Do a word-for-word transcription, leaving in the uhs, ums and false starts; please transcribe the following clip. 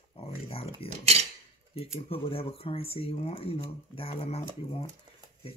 All your dollar bills. You can put whatever currency you want, you know, dollar amount you want. You